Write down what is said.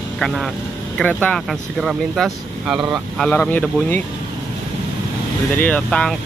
Karena kereta akan segera melintas, alarmnya udah bunyi. Jadi datang.